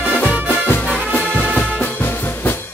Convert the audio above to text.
(no speech)